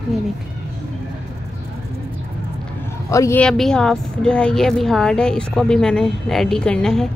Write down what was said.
ये देखें, और ये अभी हाफ जो है ये अभी हार्ड है, इसको अभी मैंने रेडी करना है।